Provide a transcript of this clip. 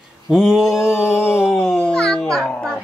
우와.